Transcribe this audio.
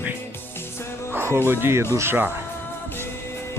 Холодіє душа.